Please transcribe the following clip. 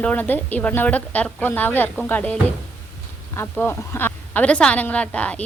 കൊണ്ടുപോണത്. ഇവിടെ ഇറക്കും, ഒന്നാമത് ഇറക്കും കടയിൽ. അപ്പോൾ അവരെ സാധനങ്ങളാട്ടാ.